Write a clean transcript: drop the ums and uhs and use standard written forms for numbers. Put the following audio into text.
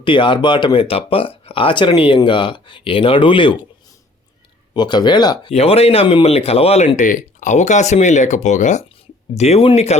ఆర్భాటమే తప్ప ఆచరణీయంగా ఏనాడూ లేవు. ఒకవేళ ఎవరైనా మిమ్మల్ని కలవాలంటే అవకాశమే లేకపోగా దేవుణ్ణి.